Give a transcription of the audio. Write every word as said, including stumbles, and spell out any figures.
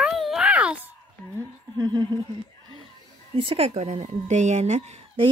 Yes. Isa ka ko na Diana.